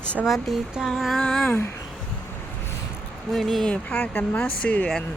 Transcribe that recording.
สวัสดีจ้า มื้อนี้พากันมาซื้อ